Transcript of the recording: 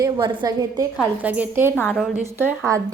वरचा घेते, खालचा घेते, नारळ दिसतोय, हात.